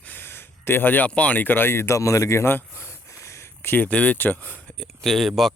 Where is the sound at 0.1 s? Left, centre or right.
Left.